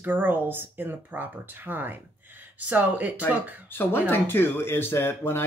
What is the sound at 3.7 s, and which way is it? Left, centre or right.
Speech, left.